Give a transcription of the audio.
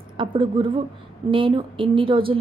అప్పుడు గురువు, నేను ఇన్ని రోజులు.